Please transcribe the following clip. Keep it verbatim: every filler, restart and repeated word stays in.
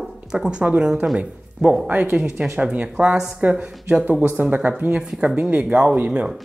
Vai continuar durando também. Bom, aí aqui a gente tem a chavinha clássica, já tô gostando da capinha, fica bem legal e, meu,